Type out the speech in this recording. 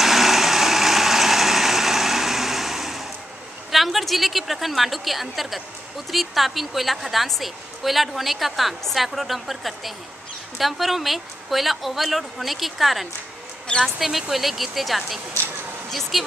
रामगढ़ जिले के प्रखंड मांडू के अंतर्गत उत्तरी तापिन कोयला खदान से कोयला ढोने का काम सैकड़ों डंपर करते हैं। डंपरों में कोयला ओवरलोड होने के कारण रास्ते में कोयले गिरते जाते हैं, जिसकी